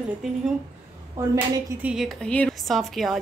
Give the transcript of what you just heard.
लेती नहीं हूँ। और मैंने की थी ये साफ़ किया आज।